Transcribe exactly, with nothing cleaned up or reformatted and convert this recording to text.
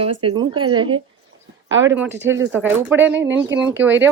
વ્યવસ્થિત મુકાઈ જાય છે. આવડી મોટી ઠેલી તો કાંઈ ઉપડે નહીં, નીનકી નીનકી હોય.